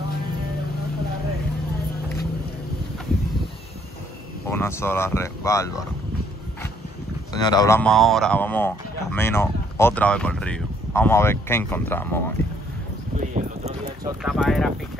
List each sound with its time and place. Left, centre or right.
4.5 s speech: centre
7.3 s speech: centre
13.3 s boat: centre
14.2 s speech: centre